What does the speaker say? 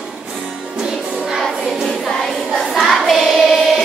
Fico mais feliz ainda saber.